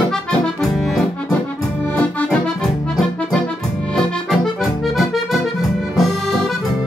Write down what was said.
(no speech)